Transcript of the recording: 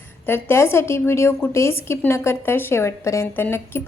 तर त्यासाठी व्हिडिओ कुठेही स्किप न करता शेवटपर्यंत नक्की.